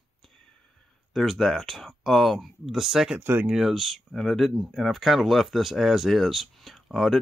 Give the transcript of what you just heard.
There's that. The second thing is, and I've kind of left this as is. I didn't